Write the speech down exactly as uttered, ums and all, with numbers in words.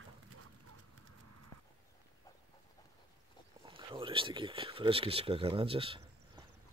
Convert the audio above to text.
Ορίστε και φρέσκες οι κακαράντζες.